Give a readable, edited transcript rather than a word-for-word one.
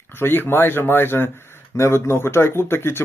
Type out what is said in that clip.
що їх майже-майже не видно. Хоча і клуб такий.